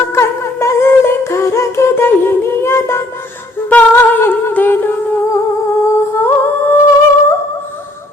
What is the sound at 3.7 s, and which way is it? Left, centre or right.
Humming, left.